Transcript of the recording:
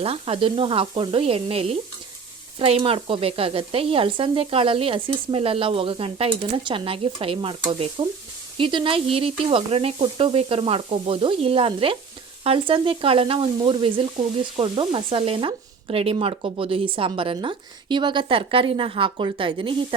ಅದನ್ನು ಹಾಕ್ಕೊಂಡು ಎಣ್ಣೆಯಲ್ಲಿ ಫ್ರೈ ಮಾಡ್ಕೋಬೇಕಾಗತ್ತೆ. ಈ ಅಲಸಂದೆ ಕಾಳಲ್ಲಿ ಹಸಿ ಸ್ಮೆಲ್ಲೆಲ್ಲ ಹೋಗೋ ಗಂಟ ಇದನ್ನು ಚೆನ್ನಾಗಿ ಫ್ರೈ ಮಾಡ್ಕೋಬೇಕು. ಇದನ್ನು ಈ ರೀತಿ ಒಗ್ಗರಣೆ ಕೊಟ್ಟು ಬೇಕಾದ್ರೂ ಮಾಡ್ಕೋಬೋದು, ಇಲ್ಲಾಂದರೆ ಅಲಸಂದೆ ಕಾಳನ್ನು ಒಂದು 3 ವಿಸಿಲ್ ಕೂಗಿಸ್ಕೊಂಡು ಮಸಾಲೆನ ರೆಡಿ ಮಾಡ್ಕೋಬೋದು ಈ ಸಾಂಬಾರನ್ನು. ಇವಾಗ ತರಕಾರಿನ ಹಾಕ್ಕೊಳ್ತಾ ಇದ್ದೀನಿ. ಈ